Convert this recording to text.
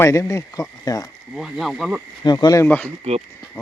ไม่เด้เด้เคาะเนี่ย บ่ยาวก็รถ เนี่ยก็เล่นบ่ เกือบ